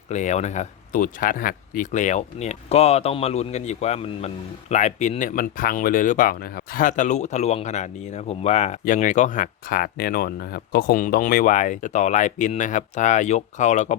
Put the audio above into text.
แล้วนะครับ ตูดชาร์จหักอีกแล้วเนี่ยก็ต้องมาลุ้นกันอีกว่ามันลายปริ้นเนี่ยมันพังไปเลยหรือเปล่านะครับ ถ้าทะลุทะลวงขนาดนี้นะผมว่ายังไงก็หักขาดแน่นอนนะครับ ก็คงต้องไม่วายจะต่อลายปริ้นนะครับ ถ้ายกเข้าแล้วก็